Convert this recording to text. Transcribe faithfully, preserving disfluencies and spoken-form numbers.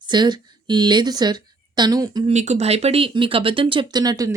Sir, లేదు sir, తను మీకు భయపడి మీకు అబద్ధం చెప్తున్నట్టుంది.